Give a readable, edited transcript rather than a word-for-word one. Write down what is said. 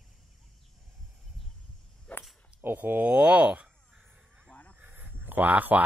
โอ้โห ขวาขวา